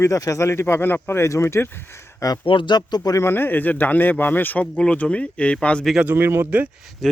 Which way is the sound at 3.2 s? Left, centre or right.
Left.